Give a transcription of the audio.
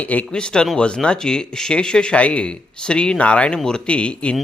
21 ton वजनाची शेषशायी श्री नारायण मूर्ती.